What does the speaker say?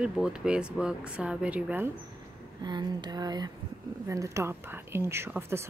Both ways works very well. And when the top inch of the